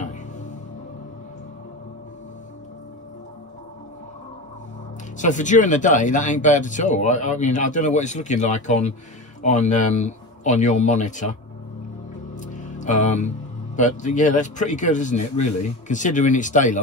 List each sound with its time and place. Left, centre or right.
5.2 s speech: left
12.4 s music: left
13.7 s speech: left